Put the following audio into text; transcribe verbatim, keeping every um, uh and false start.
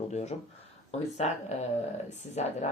Oluyorum. O yüzden e, sizlerden.